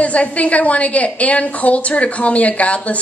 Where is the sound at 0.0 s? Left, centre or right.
Left.